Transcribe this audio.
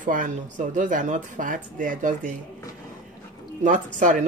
Anụ. So those are not fat, they are just the, not, sorry.